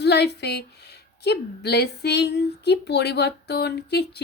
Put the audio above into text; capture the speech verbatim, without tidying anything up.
লাইফে কি ব্লেসিং, কি পরিবর্তন, কি।